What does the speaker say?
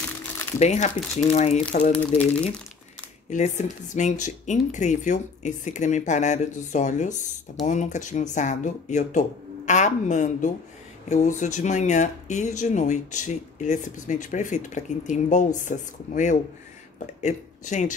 Bem rapidinho aí, falando dele. Ele é simplesmente incrível, esse creme para a área dos olhos, tá bom? Eu nunca tinha usado e eu tô amando. Eu uso de manhã e de noite. Ele é simplesmente perfeito pra quem tem bolsas, como eu. Gente,